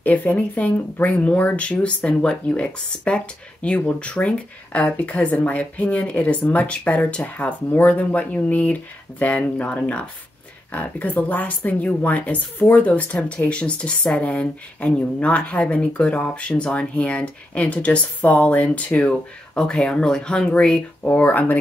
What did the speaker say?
If anything, bring more juice than what you expect you will drink, because in my opinion, it is much better to have more than what you need than not enough. Because the last thing you want is for those temptations to set in and you not have any good options on hand and to just fall into, okay, I'm really hungry, or I'm going to